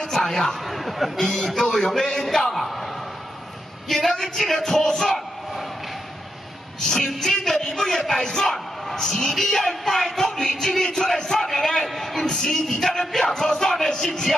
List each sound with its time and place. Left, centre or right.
0.1 s speech: centre
0.7 s speech: centre
1.1 s speech: centre
2.5 s speech: centre
3.9 s speech: centre
6.8 s speech: centre
11.9 s speech: centre
12.2 s speech: centre
12.7 s music: left
13.0 s speech: centre